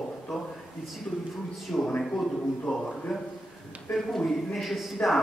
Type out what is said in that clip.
Il sito di fruizione code.org, per cui necessità.